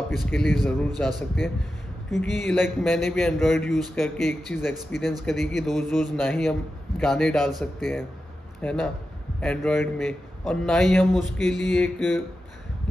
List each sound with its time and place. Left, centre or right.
0.1 s a man's voice: centre
8.5 s a man's voice: centre